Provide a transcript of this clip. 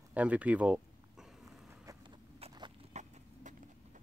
MVP Volt.